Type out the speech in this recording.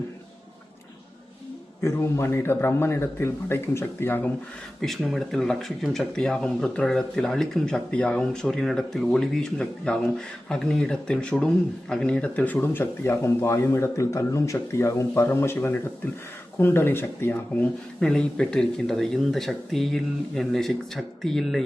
பிரம்மனிடத்தில் படைக்கும் சக்தியாகவும், விஷ்ணுவிடத்தில் ரட்சிக்கும் சக்தியாகவும், ருத்ரனிடத்தில் அழிக்கும் சக்தியாகவும், சூரியனிடத்தில் ஒளி வீசும் சக்தியாகவும், அக்னியிடத்தில் சுடும் சக்தியாகவும், வாயுவிடத்தில் தள்ளும் சக்தியாகவும், பரமசிவனிடத்தில் குண்டலி சக்தியாகவும் நிலை பெற்றிருக்கின்றது. இந்த சக்தி இல்லை.